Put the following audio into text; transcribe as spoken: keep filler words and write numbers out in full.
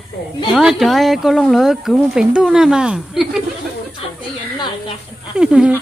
Đó trời ơi, cô Long lỡ cứ một phản tu nè mà.